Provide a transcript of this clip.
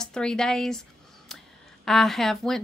3 days. I have went